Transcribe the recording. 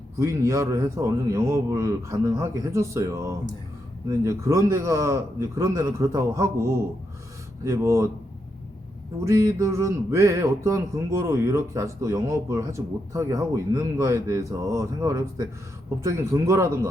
9인 이하로 해서 어느 정도 영업을 가능하게 해줬어요. 네. 근데 이제 그런 데는 그렇다고 하고, 이제 뭐 우리들은 왜 어떠한 근거로 이렇게 아직도 영업을 하지 못하게 하고 있는가에 대해서 생각을 했을 때 법적인 근거라든가.